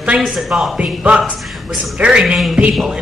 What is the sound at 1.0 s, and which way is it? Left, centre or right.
A man's voice, centre.